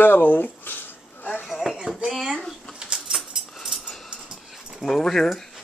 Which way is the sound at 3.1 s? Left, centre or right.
Centre.